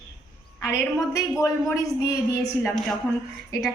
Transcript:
আর এর মধ্যেই গোলমরিচ দিয়ে দিয়েছিলাম যখন এটা।